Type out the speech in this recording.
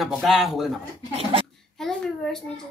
Boga hobole napare. Hello viewers,